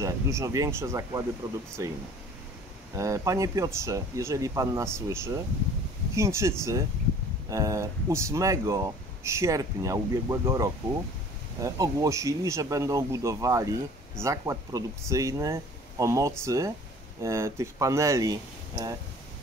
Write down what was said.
Dużo większe zakłady produkcyjne. Panie Piotrze, jeżeli pan nas słyszy, Chińczycy 8 sierpnia ubiegłego roku ogłosili, że będą budowali zakład produkcyjny o mocy tych paneli.